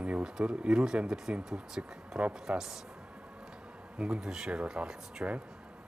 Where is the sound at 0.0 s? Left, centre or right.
Centre.